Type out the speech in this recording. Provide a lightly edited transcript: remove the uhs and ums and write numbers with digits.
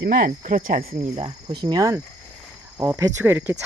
지만 그렇지 않습니다. 보시면 배추가 이렇게.